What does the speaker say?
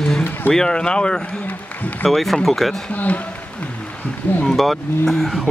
We are an hour away from Phuket, but